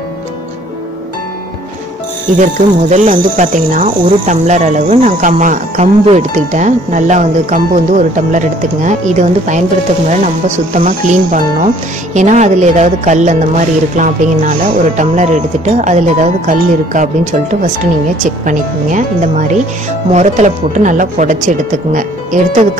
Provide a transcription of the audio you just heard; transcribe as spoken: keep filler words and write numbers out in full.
இதற்கு முதல்ல வந்து பார்த்திங்கன்னா ஒரு டம்ளர் அளவு நான் கம்மா கம்பு எடுத்துக்கிட்டேன். நல்லா வந்து கம்பு வந்து ஒரு டம்ளர் எடுத்துக்கங்க. இதை வந்து பயன்படுத்துக்கு முன்னாடி நம்ம சுத்தமாக க்ளீன் பண்ணணும். ஏன்னா அதில் ஏதாவது கல் அந்த மாதிரி இருக்கலாம். அப்படிங்கிறனால ஒரு டம்ளர் எடுத்துகிட்டு அதில் ஏதாவது கல் இருக்கா அப்படின்னு சொல்லிட்டு ஃபஸ்ட்டு நீங்கள் செக் பண்ணிக்கோங்க. இந்த மாதிரி முறத்தில் போட்டு நல்லா புடச்சி எடுத்துக்கோங்க. எடுத்ததுக்கு